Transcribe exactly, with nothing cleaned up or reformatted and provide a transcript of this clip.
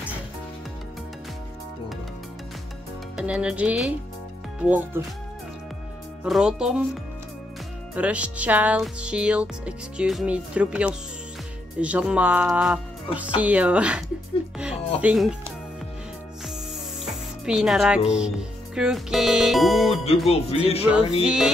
Water. An Energy. Water. Rotom. Rush Child, Shield, excuse me, Tropius, Yanma, Orcio, Oh. Things, Spinarak, Go. Grookey, Oeh, dubbel V, shiny. Dubbel V.